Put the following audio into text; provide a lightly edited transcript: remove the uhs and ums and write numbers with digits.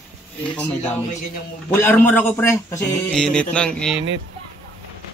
Hindi pa may damage. Full armor ako, pre. Kasi Init ng init.